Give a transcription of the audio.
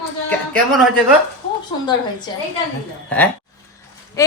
কেমন হয়েছে গো? খুব সুন্দর হয়েছে। হ্যাঁ।